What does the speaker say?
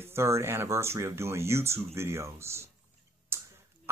Third anniversary of doing YouTube videos.